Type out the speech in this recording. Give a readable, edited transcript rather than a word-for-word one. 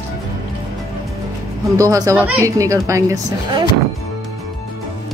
हम दो हाथ से क्लिक नहीं कर पाएंगे इससे।